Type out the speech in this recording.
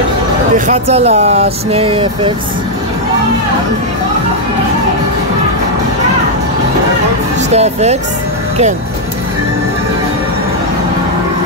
תלחץ על השני FX. שתי FX? כן.